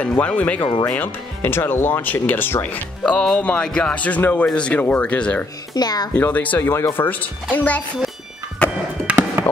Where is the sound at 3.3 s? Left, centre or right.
Centre.